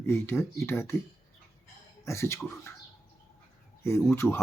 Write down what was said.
এটাতে ম্যাসেজ করুন। এই উঁচু।